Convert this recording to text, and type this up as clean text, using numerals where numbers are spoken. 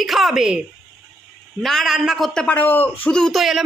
খাওয়াবে না, রান্না করতে পারো, শুধু তো এলো।